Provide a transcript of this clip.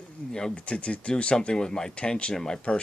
You know, to do something with my tension and my